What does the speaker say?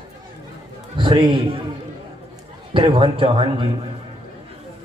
Shri Tribhuvan Chauhan ji.